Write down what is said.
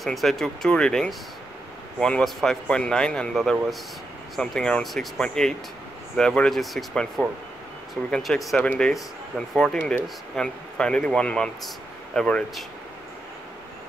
Since I took two readings, one was 5.9 and the other was something around 6.8, the average is 6.4. So we can check 7 days, then 14 days, and finally 1 month's average.